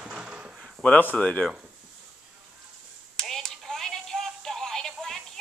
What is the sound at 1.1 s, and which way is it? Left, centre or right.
Speech, left.